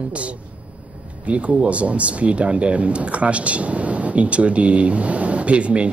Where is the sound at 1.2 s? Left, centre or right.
Right.